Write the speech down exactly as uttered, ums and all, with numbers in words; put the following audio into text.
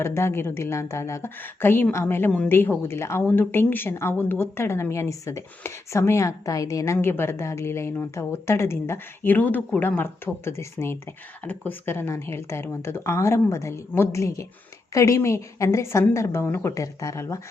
ಬರ್ದಾಗಿರೋದಿಲ್ಲ ಅಂತ ಆದಾಗ ಕೈ ಆಮೇಲೆ ಮುಂದೆ ಹೋಗೋದಿಲ್ಲ. ಆ ಒಂದು ಟೆನ್ಷನ್, ಆ ಒಂದು ಒತ್ತಡ ನಮಗೆ ಅನಿಸ್ತದೆ, ಸಮಯ ಆಗ್ತಾ ಇದೆ, ನನಗೆ ಬರ್ದಾಗಲಿಲ್ಲ ಏನು ಅಂತ ಒತ್ತಡದಿಂದ ಇರುವುದು ಕೂಡ ಮರ್ತು ಹೋಗ್ತದೆ ಸ್ನೇಹಿತರೆ. ಅದಕ್ಕೋಸ್ಕರ ನಾನು ಹೇಳ್ತಾ ಇರುವಂಥದ್ದು, ಆರಂಭದಲ್ಲಿ ಮೊದಲಿಗೆ ಕಡಿಮೆ ಅಂದರೆ ಸಂದರ್ಭವನ್ನು ಕೊಟ್ಟಿರ್ತಾರಲ್ವ.